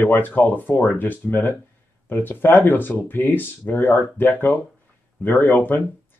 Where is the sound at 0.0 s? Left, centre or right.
Left.